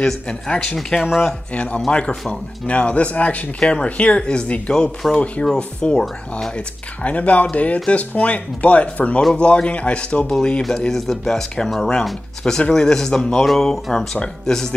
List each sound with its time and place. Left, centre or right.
0.0 s speech: centre
0.7 s speech: centre
1.5 s speech: left
10.9 s speech: centre